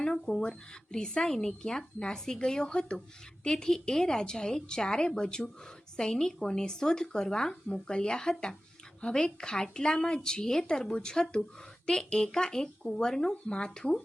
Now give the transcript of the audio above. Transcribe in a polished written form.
કુંવર રિસાઈને ક્યાંક નાસી ગયો હતો. તેથી એ રાજાએ ચારે બાજુ સૈનિકોને શોધ કરવા મોકલ્યા હતા. હવે ખાટલામાં જે તરબૂચ હતું તે એકાએક કુંવરનું માથું.